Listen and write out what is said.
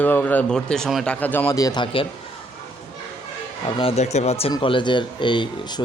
অভিভাবকরা ভর্তির সময় টাকা জমা দিয়ে থাকেন। আপনারা দেখতে পাচ্ছেন কলেজের এই।